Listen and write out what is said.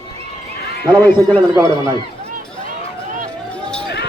40 సెకండ్లు వెనుకబడి ఉన్నాయి.